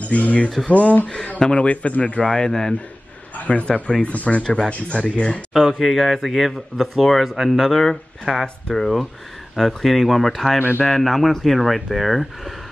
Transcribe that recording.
Beautiful. Now I'm going to wait for them to dry and then we're going to start putting some furniture back inside of here. Okay guys, I gave the floors another pass through, cleaning one more time, and then I'm going to clean right there.